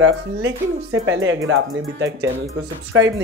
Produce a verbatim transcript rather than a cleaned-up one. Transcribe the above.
तरफ। लेकिन उससे पहले अगर आपने अभी तक चैनल को सब्सक्राइब नहीं